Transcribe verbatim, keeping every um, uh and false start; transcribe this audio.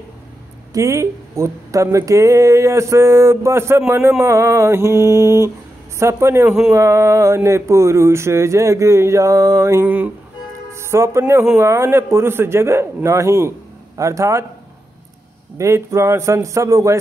कि उत्तम के यस बस मन माही, सपन हुआन पुरुष जग जाही। स्वप्न हुआन पुरुष जग नाही। अर्थात वेद पुराण संत सब लोग।